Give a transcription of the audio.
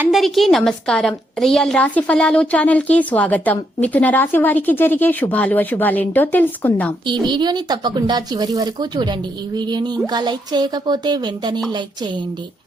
అందరికీ నమస్కారం. రియల్ రాశి ఫలాలు ఛానల్ కి స్వాగతం. మిథున రాశి వారికి జరిగే శుభాలు అశుభాలేంటో తెలుసుకుందాం. ఈ వీడియోని తప్పకుండా చివరి వరకు చూడండి. ఈ వీడియోని ఇంకా లైక్ చేయకపోతే వెంటనే లైక్ చేయండి.